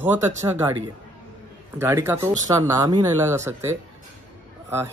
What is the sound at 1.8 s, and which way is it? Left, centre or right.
Speech, centre.